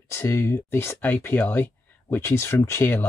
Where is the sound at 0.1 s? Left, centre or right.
Left.